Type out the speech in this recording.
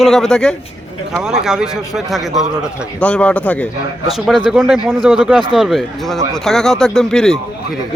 গাভী থাকে? খামারে গাভী সবসময় থাকে, 10-12টা থাকে। 10-12টা থাকে। দর্শক বাড়ি যে কোনো টাইম ফোনে যোগাযোগ করে আসতে পারবে। যোগাযোগ করতে। থাকা খাওয়া তো একদম ফ্রি। ফ্রি।